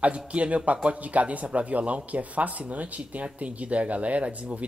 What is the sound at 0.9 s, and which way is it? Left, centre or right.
Speech, right.